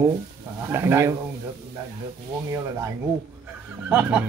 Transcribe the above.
Đại Nghiêu. Nước vua Nghiêu là Đại Ngu.